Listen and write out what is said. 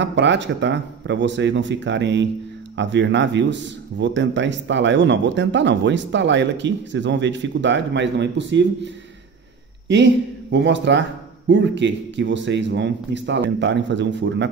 Na prática, tá? Para vocês não ficarem aí a ver navios, vou tentar instalar. Eu não vou tentar não, vou instalar ela aqui. Vocês vão ver a dificuldade, mas não é impossível. E vou mostrar por que que vocês vão instalar, tentarem fazer um furo na